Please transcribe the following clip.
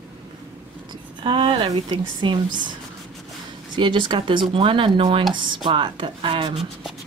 Do that. Everything seems, see, I just got this one annoying spot that I'm